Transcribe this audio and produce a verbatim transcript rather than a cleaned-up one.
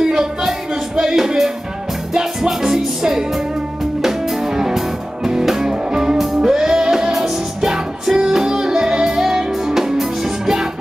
No favors, baby. That's what she said. Well, she's got two legs. She's got